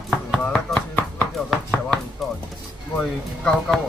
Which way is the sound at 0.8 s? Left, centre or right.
Left.